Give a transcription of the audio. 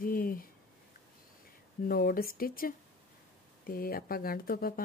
جی نوڈ سٹچ، تے آپاں گنڈھ توں آپاں۔